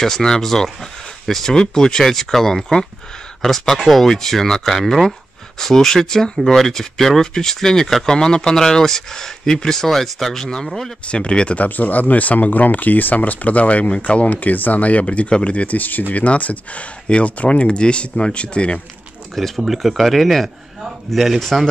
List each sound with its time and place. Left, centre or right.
0.0 s speech: centre
11.1 s speech: left
19.3 s speech: centre